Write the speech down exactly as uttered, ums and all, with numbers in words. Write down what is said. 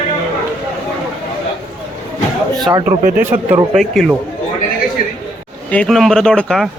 साठ रुपये ते सत्तर रुपये किलो. एक नंबर दोडका.